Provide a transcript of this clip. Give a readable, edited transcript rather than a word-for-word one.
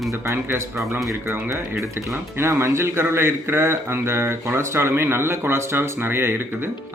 இந்த pancreas problem இருக்கிறவங்க எடுத்துக்கலாம். ஏன்னா மஞ்சள் கருவில் இருக்கிற அந்த கொலஸ்ட்ராலுமே நல்ல கொலஸ்ட்ரால்ஸ் நிறைய இருக்குது.